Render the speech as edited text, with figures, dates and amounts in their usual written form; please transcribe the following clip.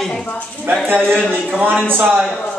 Back at you, come on inside.